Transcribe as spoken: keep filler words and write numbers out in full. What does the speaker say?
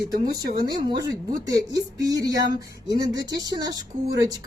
Тому що вони можуть бути і з пір'ям, і недочищена шкурочка.